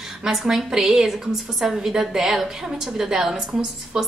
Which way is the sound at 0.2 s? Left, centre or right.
Centre.